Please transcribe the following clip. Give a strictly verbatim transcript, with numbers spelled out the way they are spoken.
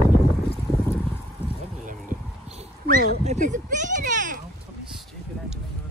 No, I There's a bee in it! Oh, don't be stupid, Angelina.